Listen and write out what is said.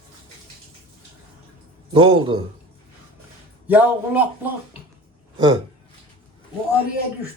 Ne oldu? Ya kulaklık Hı. o araya düştü.